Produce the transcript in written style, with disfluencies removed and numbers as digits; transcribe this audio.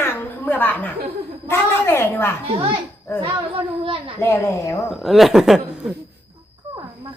เมื่อบ้านน่ะ ทางได้แหว่นี่ว่ะ แม่เอ้ย เช้าแล้วบ่ทุกเฮือนน่ะ แล้วแล้ว ก็มา